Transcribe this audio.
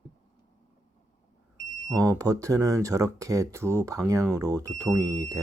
버튼은 저렇게 두 방향으로 도통이 되어.